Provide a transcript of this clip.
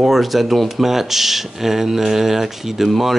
That don't match, and actually the